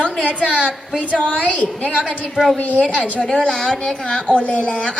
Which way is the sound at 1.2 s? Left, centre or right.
Left.